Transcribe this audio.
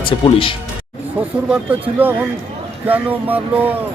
Police. শ্বশুর বাড়িতে ছিল, এখন কেন মারলো?